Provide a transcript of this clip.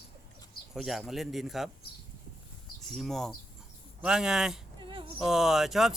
เขาอยากมาเล่นดินครับ สีหมอก ว่าไง อ๋อชอบ